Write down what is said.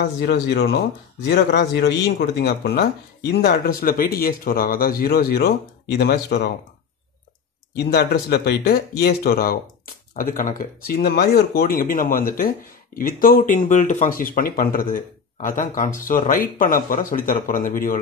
00 0 cross 0 ஈன்னு கொடுத்தீங்க அப்படின்னா இந்த அட்ரஸில் போயிட்டு ஏ ஸ்டோர் ஆகும். அதாவது 0 0 இந்த மாதிரி ஸ்டோர் ஆகும். இந்த அட்ரஸில் போயிட்டு ஏ ஸ்டோர் ஆகும். அது கணக்கு. ஸோ இந்த மாதிரி ஒரு கோடிங் எப்படி நம்ம வந்துட்டு without inbuilt function use பண்ணி பண்ணுறது, அதுதான் concept. So right பண்ண போகிற சொல்லித்தர போகிறோம் இந்த வீடியோவில்.